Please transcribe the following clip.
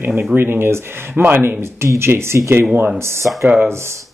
And the greeting is, my name is DJ CK1, suckers.